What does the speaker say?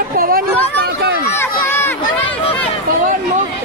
पवन मुक्त आसन, पवन मुक्त।